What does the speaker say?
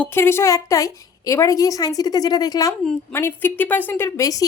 দুঃখের বিষয় একটাই, এবারে গিয়ে সায়েন্স সিটিতে যেটা দেখলাম, মানে 50%-এর বেশি।